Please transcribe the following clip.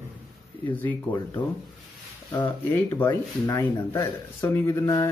Is equal to 8 by 9 ಅಂತ ಇದೆ. So ನೀವು ಇದನ್ನ